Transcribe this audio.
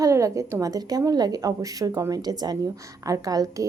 ভালো লাগে, তোমাদের কেমন লাগে অবশ্যই কমেন্টে জানিও। আর কালকে।